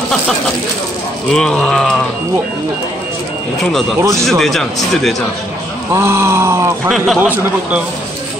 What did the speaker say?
우와. 우와, 우와. 엄청나다. 벌어지지도 치즈 4장, 치즈 4장. 아, 과연 이거 먹을 수 있는 걸까요?